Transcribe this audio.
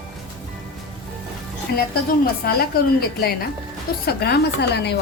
आणि आता जो मसाला करून घेतलाय ना, तो सगळा मसाला नाही.